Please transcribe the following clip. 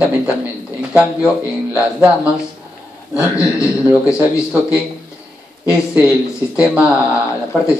Fundamentalmente. En cambio, en las damas, lo que se ha visto que es el sistema, la parte